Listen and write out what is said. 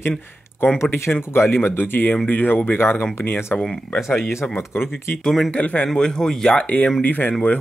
लेकिन कंपटीशन को गाली मत दो कि AMD जो है वो बेकार कंपनी है, ऐसा वो ऐसा, ये सब मत करो, क्योंकि तुम Intel fan boy हो या AMD fan boy.